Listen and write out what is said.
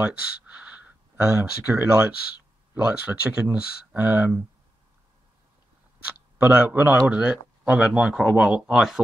Lights, security lights, lights for chickens. But when I ordered it, I've had mine quite a while. I thought